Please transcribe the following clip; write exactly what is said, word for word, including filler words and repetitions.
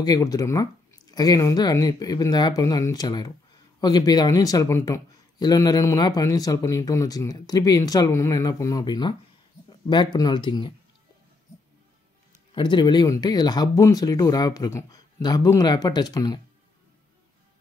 Okay கொடுத்துட்டோம்னா again வந்து an இப்போ இந்த ஆப்பை வந்து அன்இன்ஸ்டால் ஆயிரும். ஓகே, இப்போ இதை அன்இன்ஸ்டால் பண்ணிட்டோம். இதில் இன்னும் ரெண்டு மூணு ஆப் அன்இன்ஸ்டால் பண்ணிட்டோம்னு வச்சுக்கோங்க. திருப்பி இன்ஸ்டால் பண்ணோம்னா என்ன பண்ணணும் அப்படின்னா பேக் பண்ண அழுத்திங்க. அடுத்துட்டு வெளியே வந்துட்டு இதில் ஹப்புன்னு சொல்லிட்டு ஒரு ஆப் இருக்கும். இந்த ஹப்புங்கிற ஆப்பை டச் பண்ணுங்கள்.